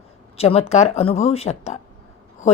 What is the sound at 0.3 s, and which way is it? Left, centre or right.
A woman's voice, left.